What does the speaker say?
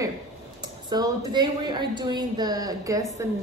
So today we are doing the guess the